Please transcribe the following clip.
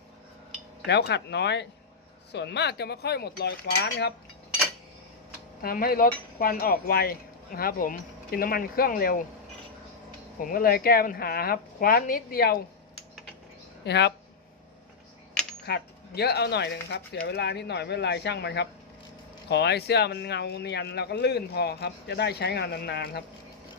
แล้วขัดน้อย ส่วนมากจะไม่ค่อยหมดรอยคว้านครับ ทำให้รถควันออกไวนะครับผมกินน้ำมันเครื่องเร็ว ผมก็เลยแก้ปัญหาครับ คว้านนิดเดียว นะครับ ขัดเยอะเอาหน่อยหนึ่งครับ เสียเวลานิดหน่อยไม่เป็นไรช่างมันครับ ขอให้เสื้อมันเงาเนียนแล้วก็ลื่นพอครับ จะได้ใช้งานนานๆครับ